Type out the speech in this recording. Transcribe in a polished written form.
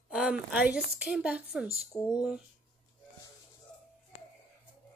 I just came back from school.